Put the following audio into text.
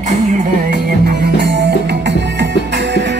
ഇടയൻ.